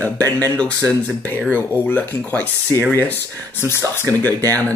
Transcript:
Ben Mendelsohn's Imperial all looking quite serious. Some stuff's going to go down.